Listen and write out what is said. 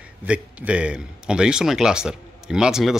On the instrument cluster, imagine, let us